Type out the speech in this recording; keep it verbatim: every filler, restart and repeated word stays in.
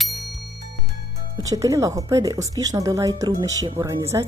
Учителі-логопеди успішно долають труднощі в організації.